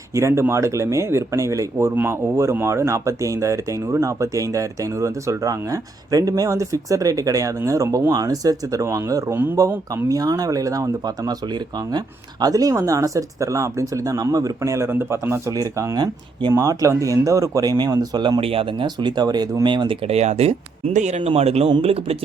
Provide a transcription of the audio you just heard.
இரண்டு மாடுகளுமே விற்பனை விலை ஒவ்வொரு மாடு 45,500, 45,500 வந்து சொல்கிறாங்க. ரெண்டுமே வந்து ஃபிக்ஸட் ரேட்டு கிடையாதுங்க. ரொம்பவும் அனுசரித்து தருவாங்க. ரொம்பவும் கம்மியான விலையில தான் வந்து பார்த்தோம்னா சொல்லியிருக்காங்க. அதுலேயும் வந்து அனுசரித்து தரலாம் அப்படின்னு சொல்லி தான் நம்ம விற்பனையாளர் வந்து பார்த்தோம்னா சொல்லியிருக்காங்க. என் மாட்டில் வந்து எந்த ஒரு குறையுமே வந்து சொல்ல முடியாதுங்க. சுழி தவறு எதுவுமே வந்து கிடையாது. இந்த இரண்டு மாடுகளும் உங்களுக்கு பிடிச்சி.